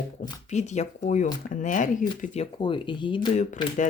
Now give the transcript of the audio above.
Під якою енергією, під якою егідою пройде.